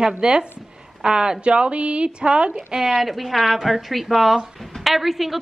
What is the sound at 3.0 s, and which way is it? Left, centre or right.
A woman's voice, centre.